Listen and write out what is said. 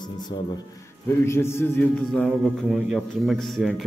Sağlar. Ve ücretsiz yıldızname bakımı yaptırmak isteyen